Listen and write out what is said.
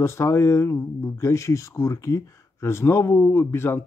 Dostaje gęsiej skórki, że znowu